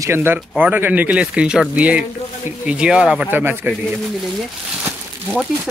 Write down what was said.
के अंदर ऑर्डर करने के लिए स्क्रीनशॉट दिए कीजिए और आप व्हाट्सएप मैसेज कर दीजिए। मिलेंगे बहुत ही।